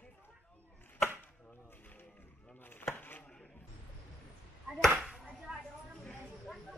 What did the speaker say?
Ada.